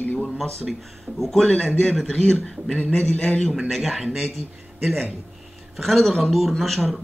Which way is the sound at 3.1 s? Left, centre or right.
Left.